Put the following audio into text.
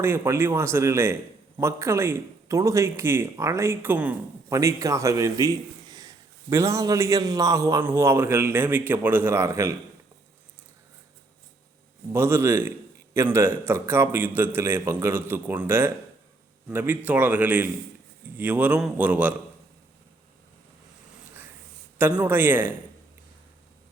பள்ளிவாசலிலே மக்களை தொழுகைக்கு அழைக்கும் பணிக்காக வேண்டி பிலால் ரலியல்லாஹு அன்ஹு அவர்கள் நியமிக்கப்படுகிறார்கள். பத்ரு என்ற தற்காப்பு யுத்தத்திலே பங்கெடுத்து கொண்ட நபித்தோழர்களில் இவரும் ஒருவர். தன்னுடைய